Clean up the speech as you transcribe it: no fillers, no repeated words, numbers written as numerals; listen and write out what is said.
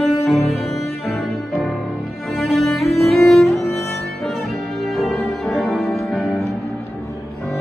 (no speech)